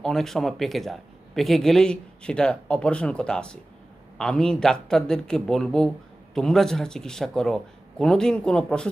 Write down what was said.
অনেক সময় পেকে যায়, পেকে গেলেই সেটা অপারেশন কথা আসে। আমি ডাক্তারদেরকে বলবো, তোমরা যারা চিকিৎসা করো, কোনোদিন কোনো প্রসূতি।